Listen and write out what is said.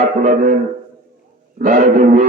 তোলা দেন। নারে তাকবীর।